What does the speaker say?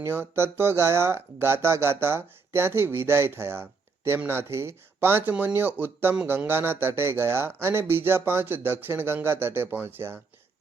તત્વગાયા ગાતા ગાતા ત્યાંથી વિદાય થયા. તેમનાથી પાંચ મુનિઓ ઉત્તમ ગંગાના તટે ગયા અને બીજા પાંચ દક્ષિણ ગંગા તટે પહોંચ્યા.